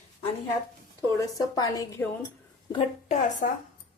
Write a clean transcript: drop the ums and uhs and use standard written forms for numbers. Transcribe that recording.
आणि ह्यात थोडंसं पाणी घेऊन घट्ट असा.